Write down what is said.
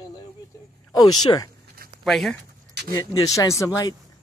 Oh, sure. Right here. Need to shine some light.